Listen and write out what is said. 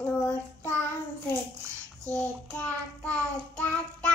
Một con vịt.